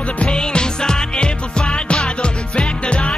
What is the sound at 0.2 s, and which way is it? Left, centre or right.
Music, centre.